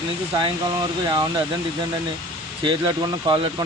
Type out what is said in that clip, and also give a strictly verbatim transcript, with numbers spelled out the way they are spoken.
నుంచి సాయంకాలం వరకు ఏమండి అదండి ఇదండి అని చేతులు అట్టుకున్న కాళ్ళు అట్టుకున్న.